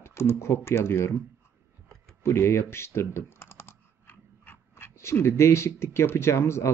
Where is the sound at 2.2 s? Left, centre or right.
Left.